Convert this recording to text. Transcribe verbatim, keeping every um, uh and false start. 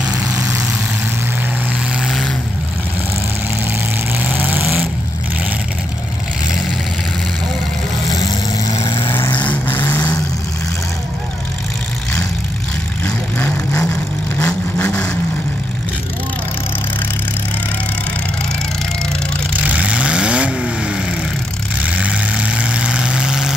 Hold up, driver.